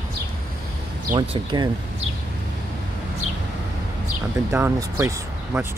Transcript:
Once again, I've been down this place much